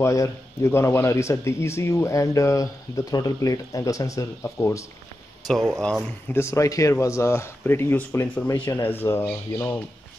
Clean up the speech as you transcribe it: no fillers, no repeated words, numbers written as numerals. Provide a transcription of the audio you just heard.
You're gonna wanna reset the ECU and the throttle plate angle sensor, of course. So this right here was a pretty useful information, as you know,